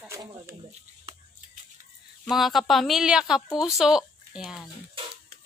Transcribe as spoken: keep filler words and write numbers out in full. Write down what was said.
Mga kapamilya, kapuso. Yan.